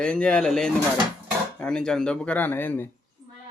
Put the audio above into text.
ఏం చేయాలి లేనిది మరి? దాని నుంచి దొబ్బుకరానా ఏంది?